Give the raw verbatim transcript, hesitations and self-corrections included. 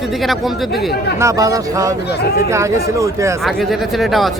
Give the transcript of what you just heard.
দিকে না কমতির দিকে? না, বাজার স্বাভাবিক আছে, যেটা আগে ছিল ওইটাই আছে। আগে যেটা ছিল এটাও আছে।